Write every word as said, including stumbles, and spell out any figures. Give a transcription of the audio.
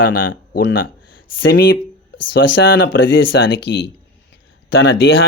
ఉన్న సమీప శ్మశాన ప్రదేశానికి తన దేహాన్ని.